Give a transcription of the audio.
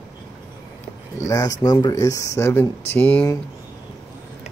Last number is 17.